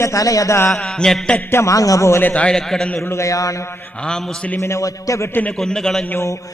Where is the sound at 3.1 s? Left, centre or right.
Left.